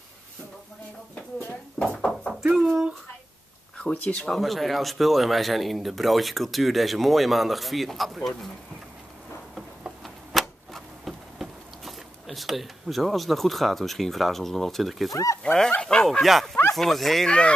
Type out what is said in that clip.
Doeg! Groetjes van Wij zijn Rauw Spul en wij zijn in de Broodje Cultuur deze mooie maandag 4 april. Hoezo? Als het nou goed gaat, misschien vragen ze ons nog wel 20 keer terug. Hè? Oh, ja, ik vond het heel leuk.